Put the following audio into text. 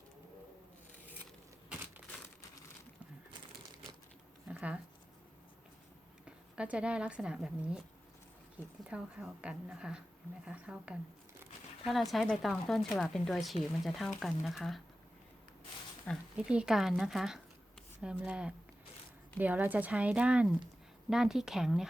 นะคะ ก็จะได้ลักษณะแบบนี้ ขีดที่เท่ากันนะคะเห็นไหมคะเท่ากัน ถ้าเราใช้ใบตองต้นฉบับเป็นตัวฉีกมันจะเท่ากันนะคะ วิธีการนะคะ เริ่มแรก เดี๋ยวเราจะใช้ด้านที่แข็งเนี่ย